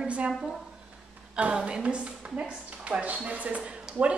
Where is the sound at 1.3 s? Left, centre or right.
Centre.